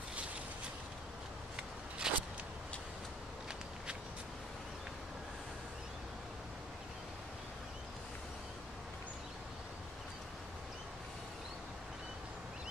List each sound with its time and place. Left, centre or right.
1.6 s biting: centre